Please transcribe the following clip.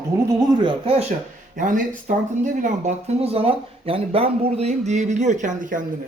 Dolu dolu duruyor arkadaşlar. Yani standında bile baktığımız zaman yani ben buradayım diyebiliyor kendi kendine.